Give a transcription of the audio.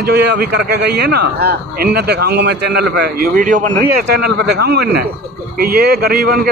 जो ये अभी करके गई है ना, हाँ। इनने दिखाऊंगा मैं चैनल पे, ये वीडियो बन रही है चैनल पे दिखाऊंगा इनने कि ये गरीबन के।